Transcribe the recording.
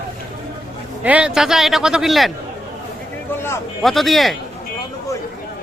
এ চাচা, এটা কত কিনলেন? কত দিয়ে?